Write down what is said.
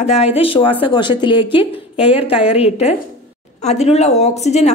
അതായത് ശ്വാസകോശത്തിലേക്ക് എയർ കയറിയിട്ട് അതിലുള്ള ഓക്സിജൻ.